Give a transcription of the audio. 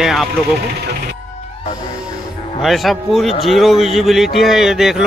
हैं आप लोगों को। भाई साहब पूरी जीरो विजिबिलिटी है, ये देख लो।